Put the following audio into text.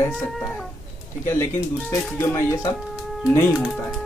रह सकता है, ठीक है, लेकिन दूसरे चीज़ों में ये सब नहीं होता है।